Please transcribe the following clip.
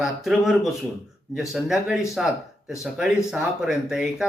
रात्रभर बसून, म्हणजे संध्याकाळी 7 ते सकाळी 6पर्यंत एका.